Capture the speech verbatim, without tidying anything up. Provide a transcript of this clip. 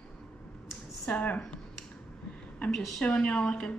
So I'm just showing y'all like a